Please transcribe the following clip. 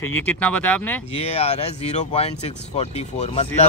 ये कितना बताया आपने? ये आ रहा है 0.644, मतलब।